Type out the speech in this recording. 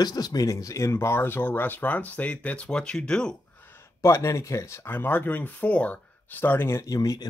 Business meetings in bars or restaurants, that's what you do. But in any case, I'm arguing for starting it, you meet in